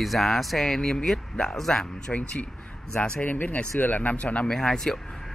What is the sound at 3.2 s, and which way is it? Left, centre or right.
Speech, left.